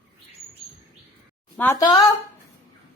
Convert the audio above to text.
മാത്തോ.